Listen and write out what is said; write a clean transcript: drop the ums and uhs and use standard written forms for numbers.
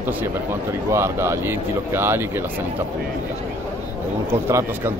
Sia per quanto riguarda gli enti locali che la sanità pubblica. Un contratto